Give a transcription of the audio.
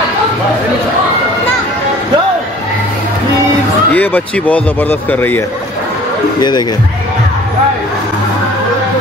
ये बच्ची बहुत ज़बरदस्त कर रही है, ये देखें।